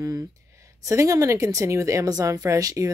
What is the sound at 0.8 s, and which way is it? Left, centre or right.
A woman's voice, right.